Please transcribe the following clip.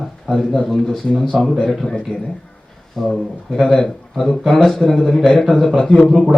ಅದರಿಂದ ಅದೊಂದು ಇನ್ನೊಂದು ಸಾಂಗು ಡೈರೆಕ್ಟರ್ ಬಗ್ಗೆ ಇದೆ. ಯಾಕಂದರೆ ಅದು ಕನ್ನಡ ಚಿತ್ರರಂಗದಲ್ಲಿ ಡೈರೆಕ್ಟರ್ ಅಂದರೆ ಪ್ರತಿಯೊಬ್ಬರು ಕೂಡ.